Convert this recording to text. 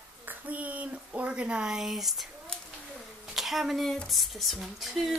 Clean, organized cabinets. This one too.